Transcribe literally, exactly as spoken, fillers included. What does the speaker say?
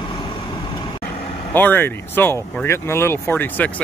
Alrighty, so we're getting the little forty-six.